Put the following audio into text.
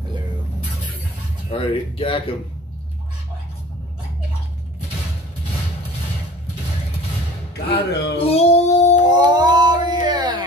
Hello. All right, gack him. Got him. Oh, yeah!